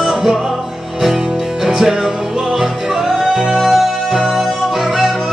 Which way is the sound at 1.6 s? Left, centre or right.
Centre.